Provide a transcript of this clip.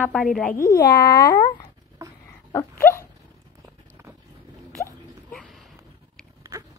Hafalin lagi ya. Oke.